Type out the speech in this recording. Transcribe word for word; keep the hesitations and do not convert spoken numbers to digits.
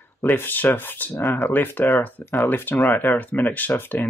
left shift, uh, left, arith uh, left and right arithmetic shift, and